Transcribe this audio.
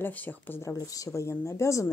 Всех поздравлять все военнообязанные.